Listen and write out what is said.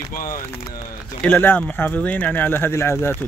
إلى الآن محافظين يعني على هذه العادات.